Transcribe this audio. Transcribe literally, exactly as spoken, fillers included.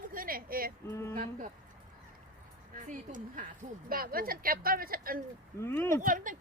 คืนเนี่ยเอ อืม กลับเกือบสี่ทุ่มห้าทุ่ม บอกว่าฉันกลับก่อนว่าฉันอัน อืม บอกว่ามันตั้ง